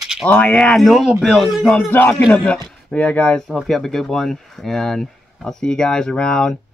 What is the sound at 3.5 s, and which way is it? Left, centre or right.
Speech, centre.